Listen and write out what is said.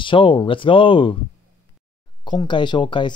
しょう。 Let's go! 今回紹介す